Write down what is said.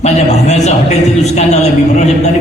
माझ्या भाव्याचं हॉटेलचं नुकसान झालं, मी बरोबर शब्दाने.